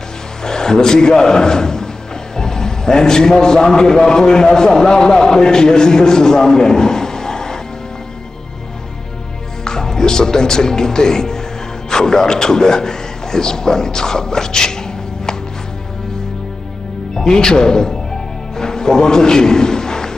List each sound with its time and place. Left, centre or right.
0.4 s a man's voice: left
9.7 s music: left
11.9 s a man's voice: left
17.1 s a man's voice: left
18.6 s a sound: left